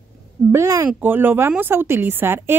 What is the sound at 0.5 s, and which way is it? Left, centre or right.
Speech, right.